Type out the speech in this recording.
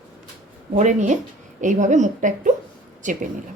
ভরে নিয়ে এইভাবে মুখটা একটু চেপে নিলাম।